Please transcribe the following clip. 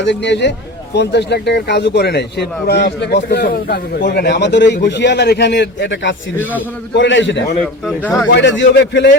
নিয়ে এসে 50 লাখ টাকার কাজও করে নাই, সে পুরা বস্তা করবে নাই। আমাদের এই ঘষিয়ালার এখানে একটা কাজ ছিল, করে নাই সেটা। কয়টা জিও ব্যাগ ফেলে।